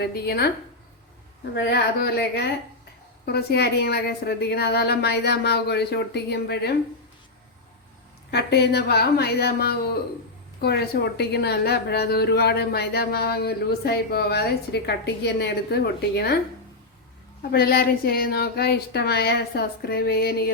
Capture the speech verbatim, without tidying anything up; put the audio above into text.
ശ്രദ്ധിക്കണം. അപ്പോഴേ അതുപോലെയൊക്കെ കുറച്ച് കാര്യങ്ങളൊക്കെ ശ്രദ്ധിക്കണം. അതുപോലെ മൈദാ മാവ് കുഴച്ച് ഒട്ടിക്കുമ്പോഴും കട്ട് ചെയ്യുന്ന ഭാഗം മൈദാ മാവ് കുഴച്ച് ഒട്ടിക്കണമല്ല. അപ്പോഴത് ഒരുപാട് മൈദാ മാവ് അങ്ങ് ലൂസായി പോവാതെ ഇച്ചിരി കട്ടിക്ക് തന്നെ എടുത്ത് ഒട്ടിക്കണം. അപ്പോഴെല്ലാവരും ചെയ്ത് നോക്കുക. ഇഷ്ടമായ സബ്സ്ക്രൈബ് ചെയ്യുക. എനിക്ക്.